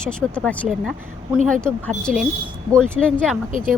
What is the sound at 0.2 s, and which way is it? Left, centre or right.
Speech, centre.